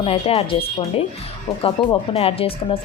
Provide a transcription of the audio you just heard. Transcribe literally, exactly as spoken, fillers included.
అయితే యాడ్ చేసుకోండి. ఒక కప్పు పప్పుని యాడ్ చేసుకున్న.